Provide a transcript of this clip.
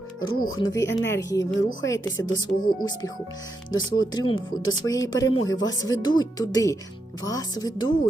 Рух, нові енергії. Ви рухаєтеся до свого успіху, до свого тріумфу, до своєї перемоги. Вас ведуть туди. Вас ведуть.